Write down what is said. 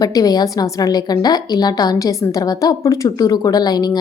పట్టి వేయాల్సిన అవసరం లేకుండా ఇలా టర్న్ చేసిన తర్వాత అప్పుడు చుట్టూరు కూడా లైనింగ్.